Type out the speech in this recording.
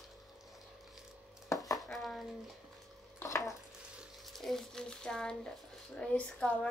And yeah, is the stand is covered.